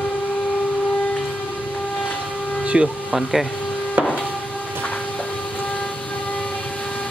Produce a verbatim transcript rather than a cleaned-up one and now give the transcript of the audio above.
Chưa, khoán ke.